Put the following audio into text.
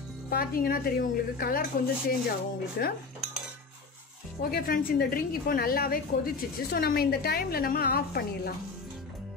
பார்த்தீங்கன்னா தெரியும் உங்களுக்கு கலர் கொஞ்சம் சேஞ்ச் ஆகும் உங்களுக்கு. ஓகே ஃப்ரெண்ட்ஸ், இந்த ட்ரிங்க் இப்போ நல்லாவே கொதிச்சிச்சு. ஸோ நம்ம இந்த டைமில் நம்ம ஆஃப் பண்ணிடலாம்.